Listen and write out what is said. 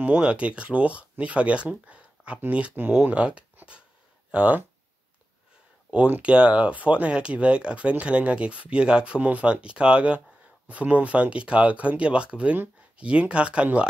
Monat geht es los, nicht vergessen, ab nächsten Monat. Ja. Und der Fortnite Welt Adventskalender geht, wie gesagt, 25 Tage. Und 25 Tage könnt ihr was gewinnen. Jeden Tag kann nur